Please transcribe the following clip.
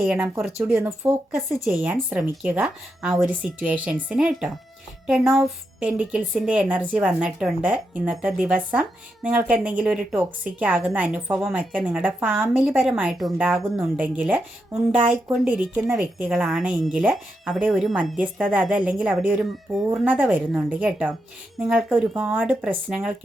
ചെയ്യണം, കുറച്ചുകൂടി ഒന്ന് ഫോക്കസ് ചെയ്യാൻ ശ്രമിക്കുക ആ ഒരു സിറ്റുവേഷൻസിന് കേട്ടോ. ടെൻ ഓഫ് പെൻറ്റിക്കിൾസിന്റെ എനർജി വന്നിട്ടുണ്ട്. ഇന്നത്തെ ദിവസം നിങ്ങൾക്ക് എന്തെങ്കിലും ഒരു ടോക്സിക് ആകുന്ന അനുഭവമൊക്കെ നിങ്ങളുടെ ഫാമിലി പരമായിട്ടുണ്ടാകുന്നുണ്ടെങ്കിൽ, ഉണ്ടായിക്കൊണ്ടിരിക്കുന്ന വ്യക്തികളാണെങ്കിൽ അവിടെ ഒരു മധ്യസ്ഥത, അതല്ലെങ്കിൽ അവിടെ ഒരു പൂർണ്ണത വരുന്നുണ്ട് കേട്ടോ. നിങ്ങൾക്ക് ഒരുപാട് പ്രശ്നങ്ങൾ.